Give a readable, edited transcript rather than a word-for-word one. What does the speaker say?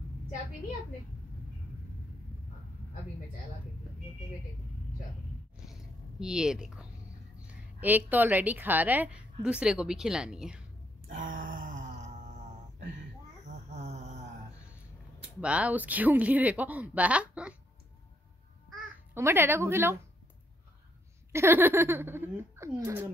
चाय पीनी है आपने? हाँ, अभी मैं चाय ला के देती हूँ अपने बेटे को। चलो ये देखो, एक तो ऑलरेडी खा रहा है, दूसरे को भी खिलानी है। वाह, उसकी उंगली देखो। वाह, उमर डैडा को खिलाओ।